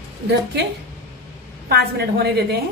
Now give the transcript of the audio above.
ढक के 5 मिनट होने देते हैं।